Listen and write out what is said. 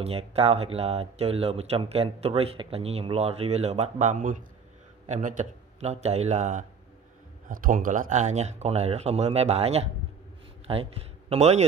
Nhẹ cao hoặc là chơi L100 Century hoặc là những dòng loa JBL Bass 30. Em nó chạy là thuần Class A nha. Con này rất là mới máy bãi nha. Đấy, nó mới như.